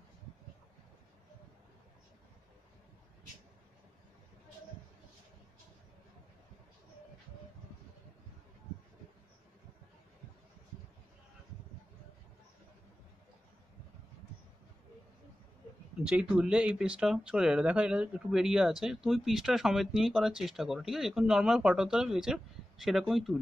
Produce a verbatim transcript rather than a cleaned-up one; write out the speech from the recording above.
যেই তুললে এই পেজটা চলে এলো। দেখো এটা একটু বেরিয়ে আছে, তুমি পিসটা সমেত নিয়ে করার চেষ্টা করো, ঠিক আছে? এখন নর্মাল ফটো তোলা পেয়েছে সেরকমই তুলবে।